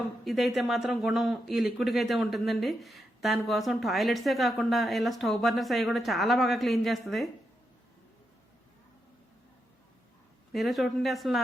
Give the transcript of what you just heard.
ఇదైతే మాత్రం గుణం ఈ లిక్విడ్కి అయితే ఉంటుందండి. దానికోసం టాయిలెట్సే కాకుండా ఇలా స్టవ్ బర్నర్స్ అవి కూడా చాలా బాగా క్లీన్ చేస్తుంది. మీరే చూడండి, అసలు.